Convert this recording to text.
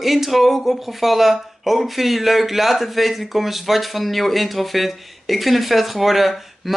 Intro ook opgevallen. Hopelijk vinden jullie het leuk. Laat even weten in de comments wat je van de nieuwe intro vindt. Ik vind het vet geworden.